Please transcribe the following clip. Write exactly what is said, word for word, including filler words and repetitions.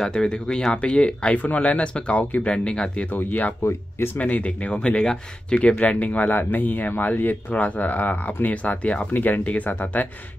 जाते हुए देखोगे। यहाँ पे ये आईफोन वाला है ना, इसमें काओ की ब्रांडिंग आती है, तो ये आपको इसमें नहीं देखने को मिलेगा क्योंकि ब्रांडिंग वाला नहीं है माल, ये थोड़ा सा अपने साथ या अपनी गारंटी के साथ आता है।